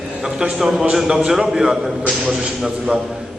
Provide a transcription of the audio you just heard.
No ktoś to może dobrze robi, a ten ktoś może się nazywa